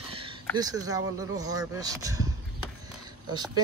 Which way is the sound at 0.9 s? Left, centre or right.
Centre.